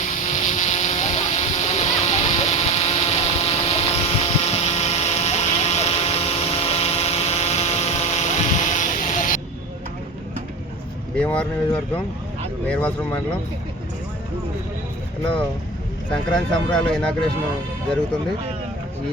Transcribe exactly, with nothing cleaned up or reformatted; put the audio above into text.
భీమవరం నియోజకవర్గం వీరవాసరం మండలం లో సంక్రాంతి సంబరాలు ఇనాగ్రేషన్ జరుగుతుంది. ఈ.